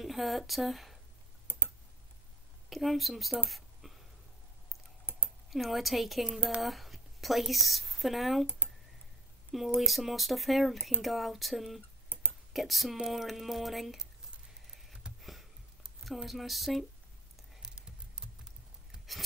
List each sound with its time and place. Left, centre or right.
0.0 s speech: centre
2.7 s speech: centre
3.4 s a sound: centre
5.5 s a woman's voice: centre
9.8 s speech: centre
12.1 s a sound: left
12.5 s speech: centre
14.7 s a sound: centre
16.0 s speech: centre
17.6 s typing: centre